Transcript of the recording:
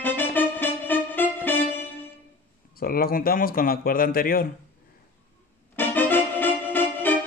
Solo la juntamos con la cuerda anterior.